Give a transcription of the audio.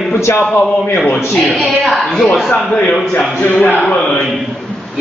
不教泡沫灭火器了，只是我上课有讲，就问一问而已。